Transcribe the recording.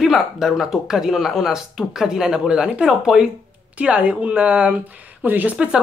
Prima dare una toccatina, una stuccatina ai napoletani, però poi tirare un, come si dice, spezzare.